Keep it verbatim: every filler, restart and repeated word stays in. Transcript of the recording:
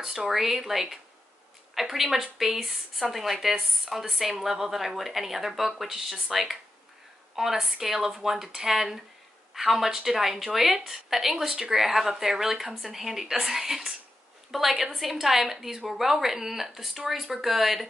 Story, like, I pretty much base something like this on the same level that I would any other book, which is just like on a scale of one to ten, how much did I enjoy it? That English degree I have up there really comes in handy, doesn't it? But like at the same time, these were well written, the stories were good.